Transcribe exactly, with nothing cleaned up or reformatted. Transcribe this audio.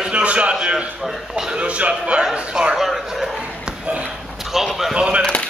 There's no shot, dude. There's no shot fired. It's hard. Heart attack. Call the medic. Call the medic.